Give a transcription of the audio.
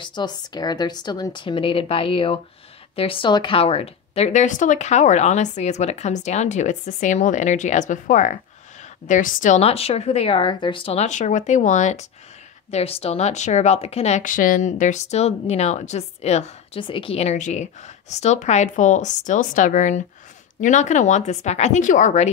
Still scared. They're still intimidated by you. They're still a coward. They're still a coward, honestly, is what it comes down to. It's the same old energy as before. They're still not sure who they are. They're still not sure what they want. They're still not sure about the connection. They're still, just, ugh, just icky energy. Still prideful, still stubborn. You're not going to want this back. I think you already